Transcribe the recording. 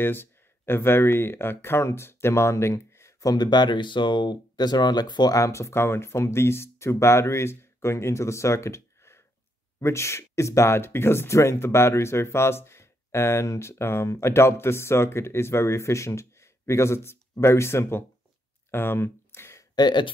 Is a very current demanding from the battery. So there's around like 4 amps of current from these two batteries going into the circuit, which is bad because it drains the batteries very fast. And I doubt this circuit is very efficient because it's very simple. At